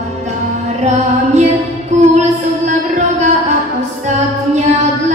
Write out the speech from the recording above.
Ramię, kule są dla wroga, a ostatnia dla